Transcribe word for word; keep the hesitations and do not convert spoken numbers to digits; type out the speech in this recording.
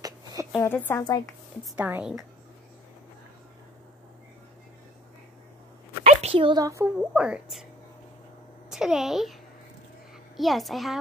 And it sounds like it's dying. I peeled off a wart today. Yes, I have.